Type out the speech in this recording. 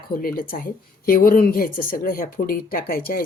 दाखवलेलंच आहे. हे वरून घ्यायचं सगळं, ह्या फोडी टाकायच्या.